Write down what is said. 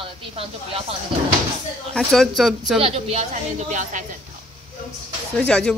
的地方就不要放那个枕头。他左脚就不要，下面就不要塞枕头。左脚就。